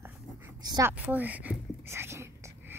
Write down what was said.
Stop for a second.